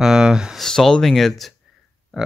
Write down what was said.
Solving it.